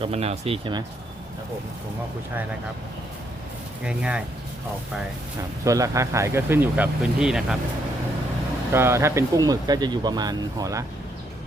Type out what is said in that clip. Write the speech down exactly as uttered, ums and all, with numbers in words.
ก็มะนาวซี่ใช่ไหม ครับผมถั่วงอกกุ้ยช่ายนะครับ ง่ายๆออกไป ครับส่วนราคาขายก็ขึ้นอยู่กับพื้นที่นะครับ ก็ถ้าเป็นกุ้งหมึกก็จะอยู่ประมาณห่อละ